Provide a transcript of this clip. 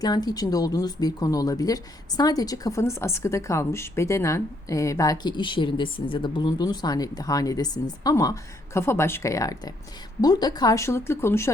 Beklenti içinde olduğunuz bir konu olabilir. Sadece kafanız askıda kalmış, bedenen belki iş yerindesiniz ya da bulunduğunuz hanedesiniz ama kafa başka yerde. Burada karşılıklı konuşarak